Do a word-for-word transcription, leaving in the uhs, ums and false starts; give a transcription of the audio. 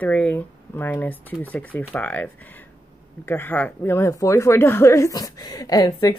Three minus two sixty-five. God, we only have forty-four dollars and six.